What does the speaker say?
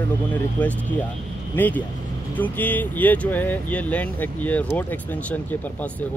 लोगों ने रिक्वेस्ट किया, नहीं दिया, क्योंकि ये जो है ये लैंड, ये रोड एक्सपेंशन के पर्पज़ से।